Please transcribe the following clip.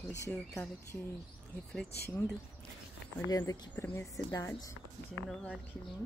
Hoje eu estava aqui refletindo, olhando aqui para minha cidade, de novo, olha que lindo.